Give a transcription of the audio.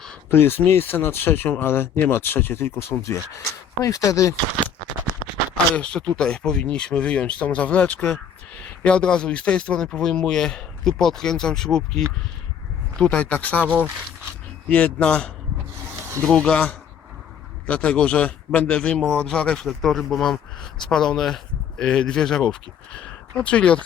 Tu jest miejsce na trzecią, ale nie ma trzeciej, tylko są dwie. No i wtedy, a jeszcze tutaj powinniśmy wyjąć tą zawleczkę. Ja od razu i z tej strony powyjmuję, tu podkręcam śrubki, tutaj tak samo, jedna, druga, dlatego że będę wyjmował dwa reflektory, bo mam spalone dwie żarówki. No czyli